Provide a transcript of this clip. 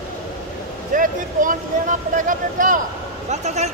Jaideep point लेना पड़ेगा बेटा। चल चल चल।